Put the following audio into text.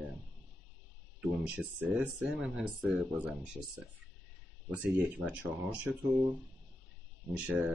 2 می‌شه 3، 3 منهای 3 بازم می‌شه 0. واسه 1 و 4 چطور می‌شه؟